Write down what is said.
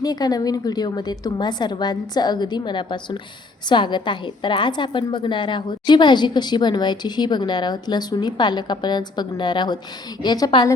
एका नवीन व्हिडिओमध्ये तुम्हा सर्वांचं अगदी मनापासून स्वागत आहे. तर आज आपण बघणार आहोत जी भाजी कशी बनवायची ही बघणार आहोत. लसुणी पालक आपण आज बघणार आहोत. याच्या पालक.